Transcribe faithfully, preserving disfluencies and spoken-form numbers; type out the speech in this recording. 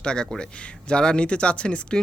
টাকা করে। যারা নিতে চাচ্ছেন স্ক্রিন।